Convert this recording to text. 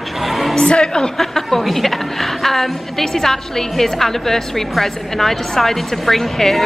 So, oh wow, yeah. This is actually his anniversary present, and I decided to bring him.